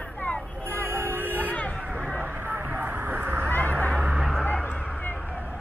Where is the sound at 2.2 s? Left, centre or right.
Right.